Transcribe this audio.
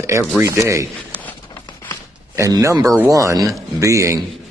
Every day. And number one being